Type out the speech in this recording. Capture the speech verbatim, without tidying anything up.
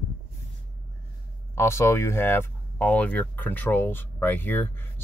Also, you have all of your controls right here.